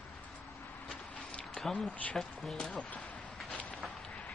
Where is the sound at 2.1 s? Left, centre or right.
Centre.